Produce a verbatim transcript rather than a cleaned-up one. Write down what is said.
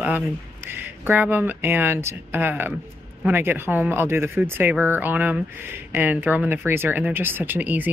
Um, grab 'em, and, um, when I get home, I'll do the FoodSaver on 'em and throw 'em in the freezer, and they're just such an easy